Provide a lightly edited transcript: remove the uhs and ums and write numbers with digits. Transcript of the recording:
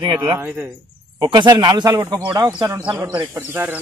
అవుతుందా? అవుతుంది. ఒక్కసారి 4 సార్లు కొట్టుకపోవడా, ఒకసారి 2 సార్లు కొడతారు? ఇప్పటికి? ఒకసారి.